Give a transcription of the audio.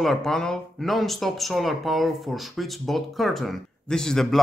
Solar panel, non-stop solar power for SwitchBot curtain. This is the black.